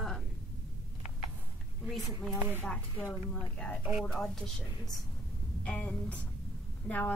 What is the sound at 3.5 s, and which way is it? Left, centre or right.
A woman's voice, centre.